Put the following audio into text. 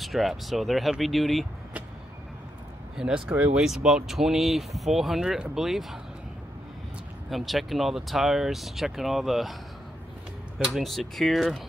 Straps, so they're heavy duty. And excavator weighs about 2,400, I believe. I'm checking all the tires, checking all the everything's secure.